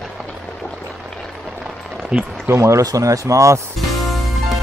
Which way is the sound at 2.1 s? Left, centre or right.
Centre.